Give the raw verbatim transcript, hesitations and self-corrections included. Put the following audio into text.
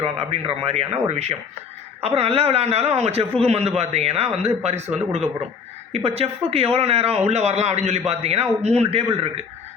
அப்படின்ற மாதிரியான ஒரு விஷயம். அப்புறம் நல்லா விளையாண்டாலும் அவங்க செஃப்புக்கும் வந்து பார்த்தீங்கன்னா வந்து பரிசு வந்து கொடுக்கப்படும். இப்போ செஃப்புக்கு எவ்வளோ நேரம் உள்ளே வரலாம் அப்படின்னு சொல்லி பார்த்தீங்கன்னா, மூணு டேபிள் இருக்குது.